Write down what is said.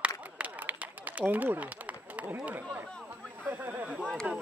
オウンゴールよ。オウンゴール。